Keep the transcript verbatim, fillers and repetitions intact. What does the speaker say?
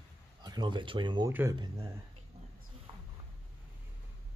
Like an old Victorian wardrobe in there.